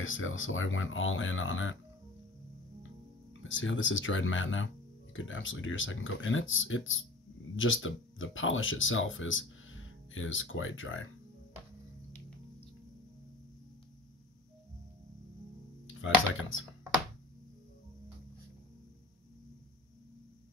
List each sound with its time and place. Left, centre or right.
0.0 s speech: left
3.4 s speech: left
16.0 s speech: left